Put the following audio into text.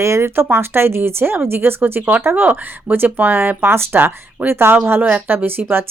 এর তো 5টাই দিয়েছে। আমি জিজ্ঞেস করছি কটা গো, বলছে 5টা। বলি তাও ভালো, একটা বেশি পাচ্ছি।